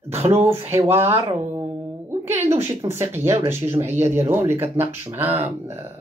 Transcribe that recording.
دخلوا في حوار، ويمكن عندهم شي تنسيقيه ولا شي جمعية ديالهم اللي كتناقش مع.